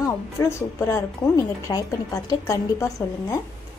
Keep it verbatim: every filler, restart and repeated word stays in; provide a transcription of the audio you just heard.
அவ்வளோ சூப்பராக இருக்கும். நீங்கள் ட்ரை பண்ணி பார்த்துட்டு கண்டிப்பாக சொல்லுங்கள்.